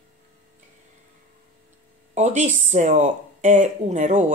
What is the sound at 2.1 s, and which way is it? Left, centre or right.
Speech, right.